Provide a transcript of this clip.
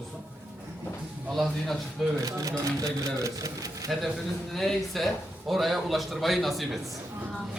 Allah zihin açıklığı versin, gönlünüze göre versin. Hedefiniz neyse oraya ulaştırmayı nasip etsin.